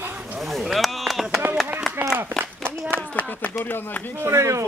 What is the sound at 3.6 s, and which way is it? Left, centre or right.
Speech, left.